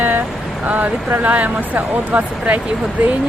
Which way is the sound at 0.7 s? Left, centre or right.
Right.